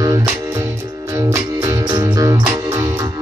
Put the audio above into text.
(no speech)